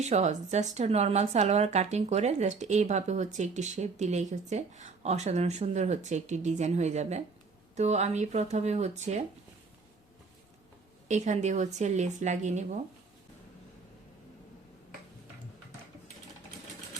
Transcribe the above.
সহজ, just normal salwar cutting করে just এইভাবে হচ্ছে একটি শেপ দিলেই হচ্ছে অসাধারণ সুন্দর হচ্ছে একটি ডিজাইন হয়ে যাবে। তো আমি প্রথমে হচ্ছে এখান দিয়ে হচ্ছে লেস লাগিয়ে নেব।